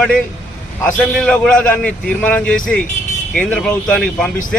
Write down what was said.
అసెంబ్లీలో కూడా దాన్ని తీర్మానం చేసి కేంద్ర ప్రభుత్వానికి పంపిస్తే.